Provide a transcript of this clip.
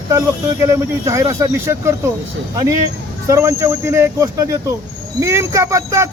काल वक्तव्य केले म्हणजे जाहीर असा निषेध करतो आणि सर्वांच्या वतीने एक घोषणा देतो, नीम का पत्ता.